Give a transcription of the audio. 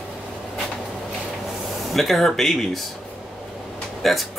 Look at her babies. That's